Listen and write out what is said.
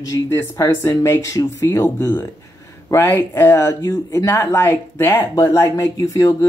This person makes you feel good, right? You not like that, but like make you feel good.